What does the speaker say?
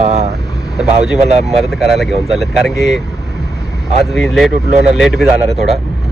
तर भाऊजी मला मदत करायला घेऊन चाललेत, कारण की आज मी let उठलो ना, let be जाणार आहे थोडा.